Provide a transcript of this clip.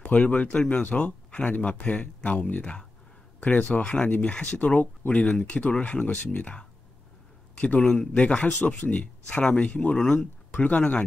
벌벌 떨면서 하나님 앞에 나옵니다. 그래서 하나님이 하시도록 우리는 기도를 하는 것입니다. 기도는 내가 할 수 없으니 사람의 힘으로는 불가능한